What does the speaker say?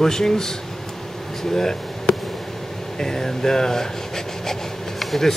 Bushings. You see that? And they just